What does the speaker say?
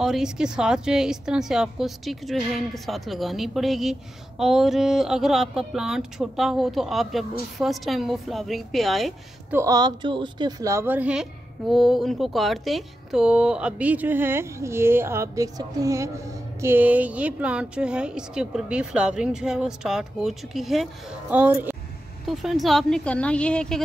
और इसके साथ जो है इस तरह से आपको स्टिक जो है इनके साथ लगानी पड़ेगी। और अगर आपका प्लांट छोटा हो तो आप जब फर्स्ट टाइम वो फ्लावरिंग पे आए तो आप जो उसके फ्लावर हैं वो उनको काट दें। तो अभी जो है ये आप देख सकते हैं कि ये प्लांट जो है इसके ऊपर भी फ्लावरिंग जो है वो स्टार्ट हो चुकी है। और तो फ्रेंड्स आपने करना ये है कि अगर